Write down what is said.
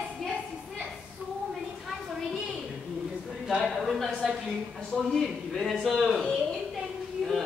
Yes, you said that so many times already. Yesterday night, I went night cycling. I saw him. He very handsome. Okay, thank you.